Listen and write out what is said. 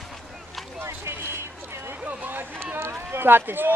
Got this.